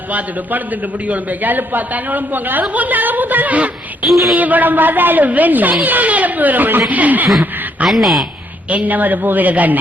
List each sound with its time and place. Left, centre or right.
0.1 s a woman's voice: right
4.0 s speech: centre
4.4 s a woman's voice: right
7.9 s speech: centre
8.7 s a woman's voice: right